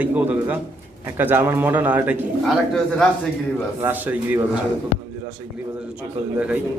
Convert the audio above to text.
কি কবুতর কাকা? একটা জার্মান মডার্ন আর একটা কি? আর একটা হচ্ছে রাজশাহী গিরিবাজ। রাজশাহী গিরিবাজ। আসলে প্রথম যে রাজশাহী গিরিবাজের চোখটা যদি দেখাই।